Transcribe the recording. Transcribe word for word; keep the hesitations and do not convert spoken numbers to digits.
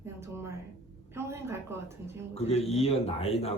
그냥 정말 평생 갈 것 같은 친구들. 그게 year nine하고.